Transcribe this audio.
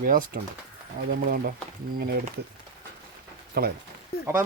Waste ഉണ്ട്, അത് നമ്മൾ കണ്ടോ ഇങ്ങനെ എടുത്ത് കളയണം. അപ്പോൾ.